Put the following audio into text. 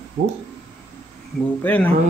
Oh. Buo pa yan, ha?